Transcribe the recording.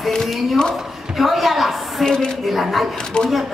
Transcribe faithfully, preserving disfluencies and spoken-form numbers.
Niño, que hoy a las seven de la night voy a.